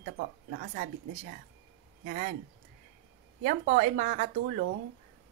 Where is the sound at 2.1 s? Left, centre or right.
Right.